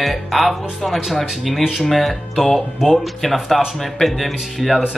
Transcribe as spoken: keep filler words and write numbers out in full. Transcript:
Αύγουστο να ξαναξεκινήσουμε το bulk και να φτάσουμε πεντέμισι χιλιάδες.